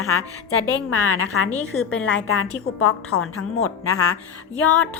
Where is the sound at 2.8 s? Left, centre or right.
Left.